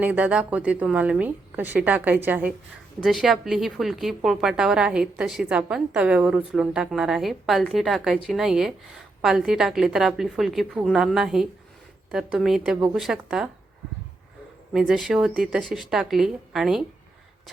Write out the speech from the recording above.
एकदा दाखवते तुम्हाला मी कशी टाकायची आहे. जशी आपली ही फुलकी पोळपाटावर आहे तशीच आपण तव्यावर उचलून टाकणार आहे. पालथी टाकायची नाही आहे, पालथी टाकली तर आपली फुलकी फुगणार नाही. तर तुम्ही इथे बघू शकता, मी जशी होती तशीच टाकली आणि.